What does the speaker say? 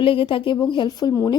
লেগে থাকে এবং হেল্পফুল মনে